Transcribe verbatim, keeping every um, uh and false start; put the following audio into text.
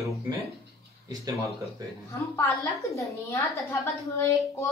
रूप में इस्तेमाल करते हैं। हम पालक, धनिया तथा बथुए को।